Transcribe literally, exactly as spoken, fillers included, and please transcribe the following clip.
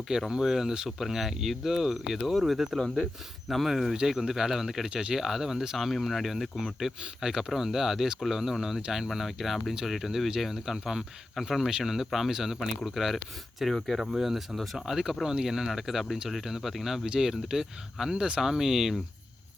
Okay, ரொம்பவே வந்து சூப்பருங்க. இதோ ஏதோ ஒரு விதத்தில் வந்து நம்ம விஜய்க்கு வந்து வேலை வந்து கிடைச்சாச்சு. அதை வந்து சாமி முன்னாடி வந்து கும்பிட்டு அதுக்கப்புறம் வந்து அதே ஸ்கூலில் வந்து உன்னை வந்து ஜாயின் பண்ண வைக்கிறேன் அப்படின்னு சொல்லிட்டு வந்து விஜய் வந்து கன்ஃபார்ம் கன்ஃபர்மேஷன் வந்து ப்ராமிஸ் வந்து பண்ணி கொடுக்குறாரு. சரி ஓகே, ரொம்பவே வந்து சந்தோஷம். அதுக்கப்புறம் வந்து என்ன நடக்குது அப்படின்னு சொல்லிட்டு வந்து பார்த்திங்கன்னா, விஜய் இருந்துட்டு அந்த சாமி.